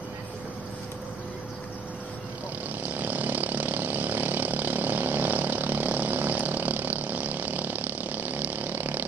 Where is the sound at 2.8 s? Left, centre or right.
Right.